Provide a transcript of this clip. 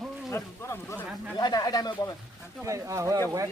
အဲ့တိုင်းပဲပေါ်မယ်။